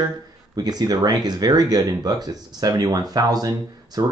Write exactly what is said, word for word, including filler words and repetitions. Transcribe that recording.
We can see the rank is very good in books. It's seventy-one thousand. So we're